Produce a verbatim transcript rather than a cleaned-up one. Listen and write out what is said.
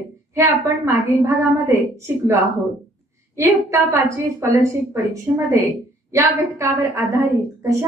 हे आपण मागील भागामध्ये शिकलो आहोत. इयत्ता पाचवी स्कॉलरशिप परीक्षेमध्ये या घटकावर आधारित कशा